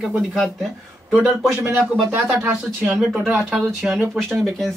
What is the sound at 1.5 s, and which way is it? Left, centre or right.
Speech, right.